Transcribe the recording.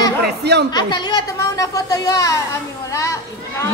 Presión, hasta le iba a tomar una foto yo a mi volada.